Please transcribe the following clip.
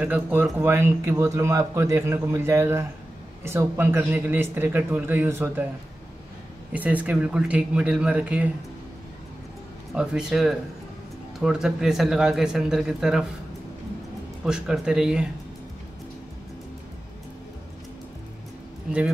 का cork wine की बोतलों में आपको देखने को मिल जाएगा। इसे ओपन करने के लिए इस तरह का टूल का यूज़ होता है। इसे इसके बिल्कुल ठीक मिडिल में रखिए और फिर इसे थोड़ा सा प्रेशर लगा के इसे अंदर की तरफ पुश करते रहिए। जब ये